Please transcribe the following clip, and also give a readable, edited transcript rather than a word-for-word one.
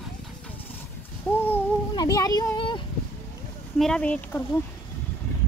ओ मैं भी आ रही हूँ, मेरा वेट करो।